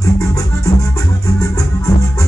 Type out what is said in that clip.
(no speech)